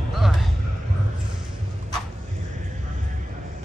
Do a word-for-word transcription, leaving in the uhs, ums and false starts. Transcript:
Ugh.